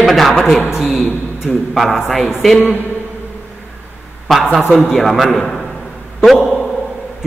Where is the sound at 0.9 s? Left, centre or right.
Left.